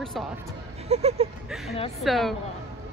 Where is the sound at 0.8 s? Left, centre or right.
Right.